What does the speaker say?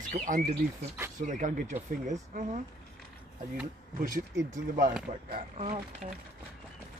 Go underneath them so they can't get your fingers, and you push it into the mouth like that. Oh, okay.